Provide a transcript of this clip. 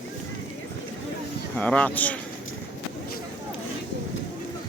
Ратуша.